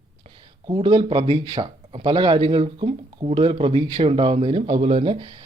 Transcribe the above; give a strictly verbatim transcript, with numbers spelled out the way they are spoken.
കൂടുതൽ പ്രതീക്ഷ, പല കാര്യങ്ങൾക്കും കൂടുതൽ പ്രതീക്ഷ ഉണ്ടാകുന്നതിനും അതുപോലെ തന്നെ.